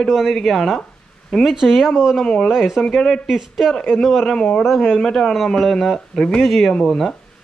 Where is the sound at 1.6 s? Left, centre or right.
Centre.